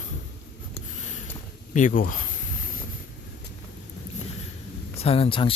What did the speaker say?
미국 산은.